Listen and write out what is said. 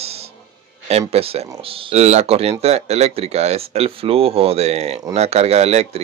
Empecemos. La corriente eléctrica es el flujo de una carga eléctrica.